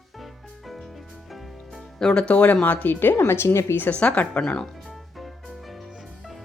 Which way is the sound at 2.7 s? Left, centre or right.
Left.